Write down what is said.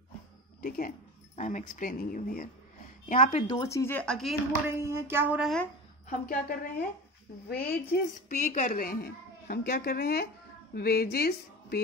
ठीक है, I am explaining you here. यहाँ पे दो चीजें अगेन हो रही हैं। क्या हो रहा है, हम क्या कर रहे हैं, वेजेस पे कर रहे हैं। हम क्या कर रहे हैं, वेजेस पे।